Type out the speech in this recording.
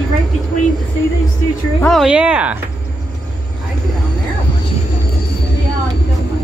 Right between, see these two trees? Oh, yeah. I go down there and watch it. See how I feel my